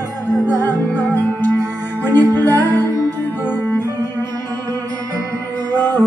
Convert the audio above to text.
That night when you planned to hold me.